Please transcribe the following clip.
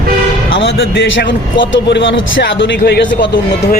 আমাদের দেশ এখন কত পরিমাণ হচ্ছে আধুনিক হয়ে গেছে, কত উন্নত হয়ে।